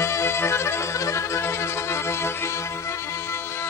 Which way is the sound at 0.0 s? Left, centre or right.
Left.